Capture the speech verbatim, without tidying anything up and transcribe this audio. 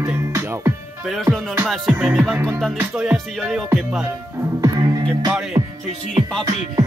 Pero es lo normal, siempre me van contando historias y yo digo que paren. Que pare, soy Siri papi.